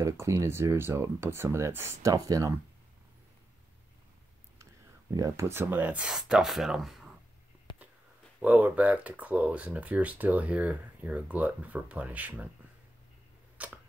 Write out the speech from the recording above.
Gotta clean his ears out and put some of that stuff in them. We gotta put some of that stuff in them. Well, we're back to close, and if you're still here, you're a glutton for punishment.